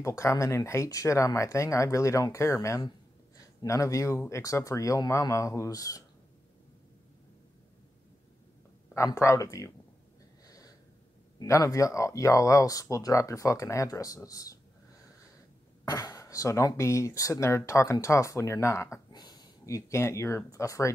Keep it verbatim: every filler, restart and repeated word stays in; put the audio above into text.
People commenting hate shit on my thing, I really don't care, man. None of you, except for yo mama, who's... I'm proud of you. None of y- y'all else will drop your fucking addresses. So don't be sitting there talking tough when you're not. You can't, you're afraid.